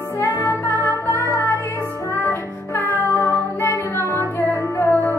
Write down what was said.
Said my body's not my own any longer, no.